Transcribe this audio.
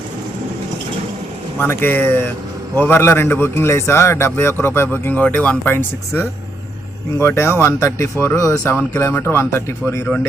మనకి ఊబర్లో 2 బుకింగ్లు వేసా. 71 రూపాయి బుకింగ్ ఒకటి 1.6, ఇంకోటి ఏమో 134, 7 కిలోమీటర్ 134. ఈ రెండు.